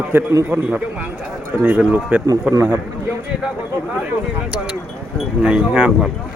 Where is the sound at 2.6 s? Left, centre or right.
Right.